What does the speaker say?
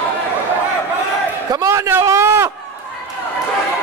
Come on, Noah!